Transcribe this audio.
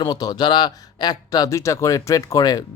মতো, যারা একটা দুইটা করে ট্রেড করে।